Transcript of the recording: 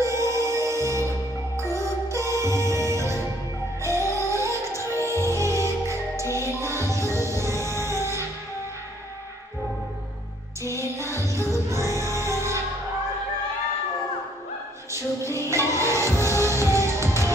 Coupé, électrique, J'oublie.